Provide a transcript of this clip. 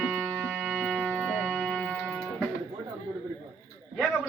ஏங்க?